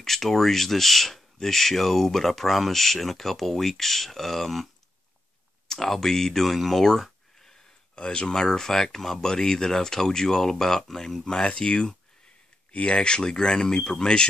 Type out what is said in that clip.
Stories this show, but I promise in a couple weeks I'll be doing more. As a matter of fact, my buddy that I've told you all about named Matthew, he actually granted me permission.